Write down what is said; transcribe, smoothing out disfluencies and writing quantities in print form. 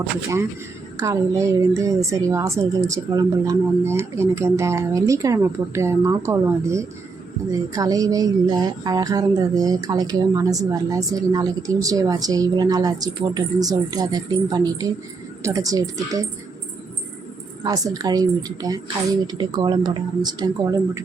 போட்டிருக்கேன். காலையில் எழுந்து சரி வாசல் தெளித்து கோலம் போடலான்னு வந்தேன். எனக்கு அந்த வெள்ளிக்கிழமை போட்ட மாக்கோலம் அது அது கலையவே இல்லை, அழகாக இருந்தது, கலைக்கவே மனசு வரல. சரி நாளைக்கு டியூஸ்டே வாச்சே, இவ்வளோ நாள் ஆச்சு போட்டு அப்படின்னு சொல்லிட்டு அதை க்ளீன் பண்ணிவிட்டு தொடச்சி எடுத்துகிட்டு வாசல் கழுவி விட்டுட்டேன். கழுவி விட்டுட்டு கோலம் போட ஆரம்பிச்சிட்டேன். கோலம் போட்டு.